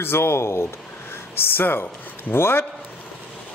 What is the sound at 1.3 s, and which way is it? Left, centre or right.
A woman's voice, left.